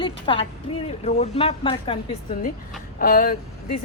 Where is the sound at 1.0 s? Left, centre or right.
Left.